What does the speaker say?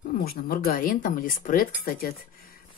Ну, можно маргарин там или спред, кстати, от